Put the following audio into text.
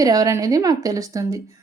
ఎవరనేది మాకు తెలుస్తుంది.